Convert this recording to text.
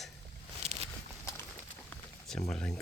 Ця маленька.